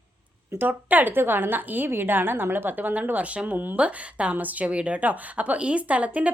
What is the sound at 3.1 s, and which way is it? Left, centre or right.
Speech, right.